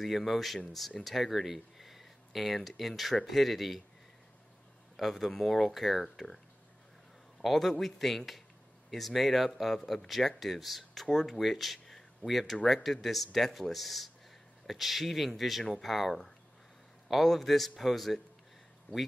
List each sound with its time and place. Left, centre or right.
0.0 s speech: centre
4.9 s speech: centre
7.4 s speech: centre
18.9 s speech: left